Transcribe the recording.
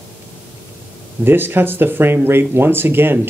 This cuts the frame rate once again